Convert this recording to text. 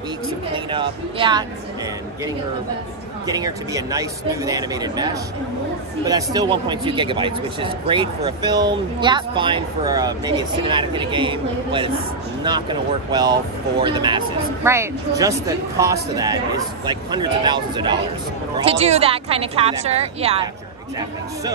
Weeks of cleanup and getting her to be a nice, smooth animated mesh. But that's still 1.2 gigabytes, which is great for a film. It's fine for maybe a cinematic in a game, but it's not going to work well for the masses. Right. Just the cost of that is like hundreds of thousands of dollars. To do that kind of capture, yeah. Exactly. So.